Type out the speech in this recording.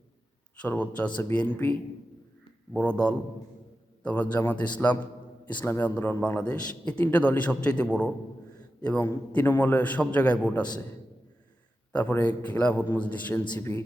সর্বোচ্চ আছে বিএনপি, বড় দল, তারপর জামাত ইসলাম, ইসলামী আন্দোলন বাংলাদেশ, এই তিনটে দলই সবচাইতে বড় এবং তৃণমূলের সব জায়গায় ভোট আছে। তারপরে খেলাফত মজলিস, এনসিপি।